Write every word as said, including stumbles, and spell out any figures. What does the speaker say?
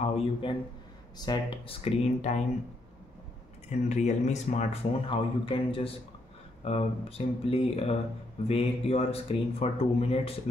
How you can set screen time in Realme smartphone, how you can just uh, simply uh, wake your screen for two minutes.